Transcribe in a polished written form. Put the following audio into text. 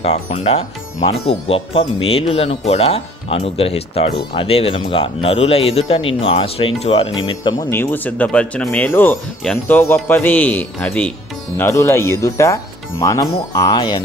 కాకుండా మనకు గొప్ప మేలులను కూడా అనుగ్రహిస్తాడు. అదే విధముగా నరుల ఎదుట నిన్ను ఆశ్రయించు వారి నిమిత్తము నీవు సిద్ధపరిచిన మేలు ఎంతో గొప్పది. అది నరుల ఎదుట మనము ఆయన.